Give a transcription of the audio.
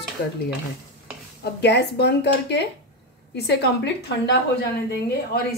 कर लिया है। अब गैस बंद करके इसे कंप्लीट ठंडा हो जाने देंगे और।